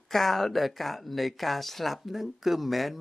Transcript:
កាលដែលការនៃការស្លាប់ហ្នឹងគឺមិនមែន។